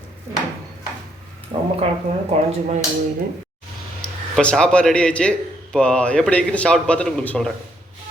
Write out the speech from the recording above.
ரொம்ப கலக்கணும், குழஞ்ச மாதிரி போயிடும். இப்போ சாப்பாடு ரெடி ஆயிடுச்சு. இப்போ எப்படி இருக்குன்னு சாப்பிட்டு பார்த்துட்டு உங்களுக்கு சொல்கிறேன்.